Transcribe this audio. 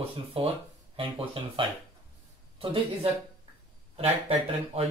Question 4 and question 5. So this is a right pattern, or